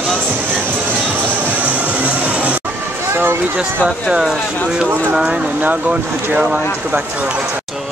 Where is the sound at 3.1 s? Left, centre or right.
Right.